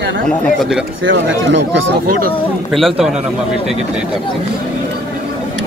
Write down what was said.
కొద్దిగా పిల్లలతో ఉన్నానమ్మా, will take it later.